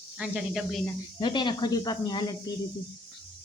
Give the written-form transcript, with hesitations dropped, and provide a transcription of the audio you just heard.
આંજાની ડબલીના. જો તો એને ખજૂર પાકની હાલત કરી હતી.